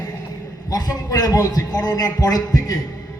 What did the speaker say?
কসম করে বলছি, করোনার পরের থেকে।